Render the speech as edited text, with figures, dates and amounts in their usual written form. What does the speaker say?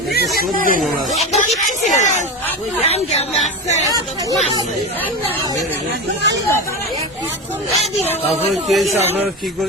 সহ্য মনে হয়। একদম কিচ্ছু ছিল না। তারপরে কি হয়েছে, আপনারা কি করে?